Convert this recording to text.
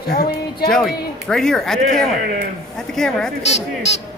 Joey, Joey. Joey, right here, at the camera. There it is. At the camera, at the camera.